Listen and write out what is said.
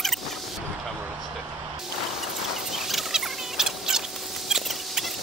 With a camera and a stick.